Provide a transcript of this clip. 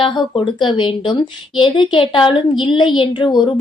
கொடுக்க வேண்டும். எது கேட்டாலும் இல்லை என்று ஒரு.